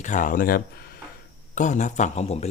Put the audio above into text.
ขาวนะครับ ก็นับฝั่งของผมเป็น